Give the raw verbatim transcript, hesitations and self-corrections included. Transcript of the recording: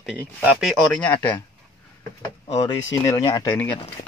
Tapi orinya ada. Orisinilnya ada ini kan.